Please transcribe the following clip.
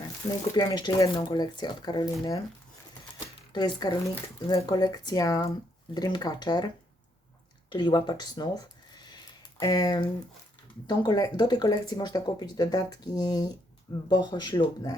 No i kupiłam jeszcze jedną kolekcję od Karoliny. To jest kolekcja Dreamcatcher, czyli łapacz snów. Do tej kolekcji można kupić dodatki boho ślubne.